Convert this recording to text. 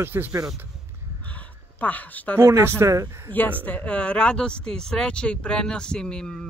Iz Pirota? Pa, šta da kažem, Puni ste. Jeste, radosti i sreće i prenosim im.